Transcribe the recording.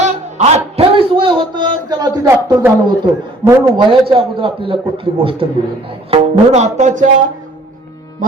28 वय होतं, त्याला ते डॉक्टर झालं होतं. म्हणून वयाच्या अगोदर आपल्याला कुठली गोष्ट मिळत नाही. म्हणून आताच्या.